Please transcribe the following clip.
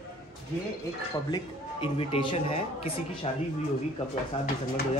ये एक public invitation है, किसी की शादी हुई होगी कब, 7 दिसंबर।